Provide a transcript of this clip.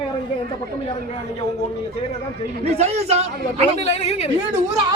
இறங்க, எந்த பக்கமும் இறங்க. நீங்க செய்யறதான் செய்வீங்க. நீ செய்யுங்க சார். ஒண்ணு இல்ல, இருங்க, இருங்க. வீடு ஊரா.